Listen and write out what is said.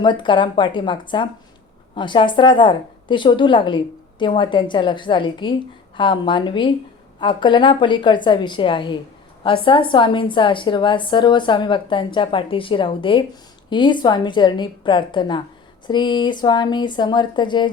चमत्कारांपाठीमागचा शास्त्राधार ते शोधू लागले. तेव्हा त्यांच्या लक्षात आले की हा मानवी आकलनापलीकडचा विषय आहे. असा स्वामींचा आशीर्वाद सर्व स्वामी भक्तांच्या पाठीशी राहू दे, ही स्वामीचरणी प्रार्थना. श्री स्वामी समर्थ. जय.